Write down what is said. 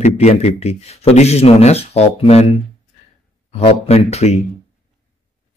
50 and 50. So this is known as Huffman tree.